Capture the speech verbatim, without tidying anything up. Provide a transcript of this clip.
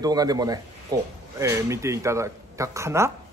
動画でもね、こう、えー、見ていただいたかな。